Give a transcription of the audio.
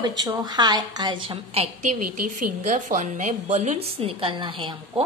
बच्चों, हाय। आज हम activity finger fun में बलून्स निकालना है हमको।